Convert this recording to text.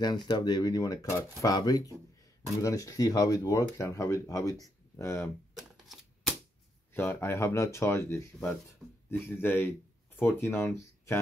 And stuff, they really want to cut fabric, and we're going to see how it works and how it so I have not charged this, but this is a 14-ounce.